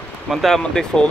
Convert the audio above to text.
Мында мындый солун.